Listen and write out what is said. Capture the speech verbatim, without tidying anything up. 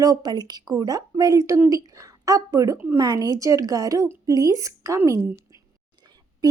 లోపలికి కూడా వెళ్తుంది. అప్పుడు మేనేజర్ గారు, "please come in.